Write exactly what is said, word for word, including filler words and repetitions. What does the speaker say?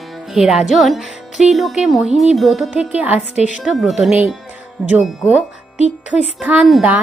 হে রাজন, ত্রিলোকে মোহিনী ব্রত থেকে আর শ্রেষ্ঠ ব্রত নেই। যজ্ঞ, তীর্থস্থান, দান।